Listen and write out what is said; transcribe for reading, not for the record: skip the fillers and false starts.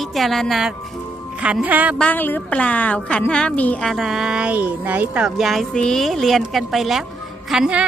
จารณา ขันธ์ห้าบ้างหรือเปล่า ขันธ์ห้ามีอะไร ไหนตอบยายสิเรียนกันไปแล้ว ขันธ์ห้า